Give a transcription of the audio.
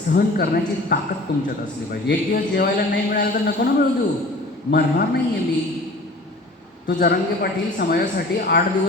सहन करण्याची ताकद तुमच्यात असली पाहिजे. एक दिवस जेवायला नाही मिळालं तर नको ना मिळू देऊ, मरणार नाही आहे मी. तो जरांगे पाटील समाजासाठी 8 दिवस.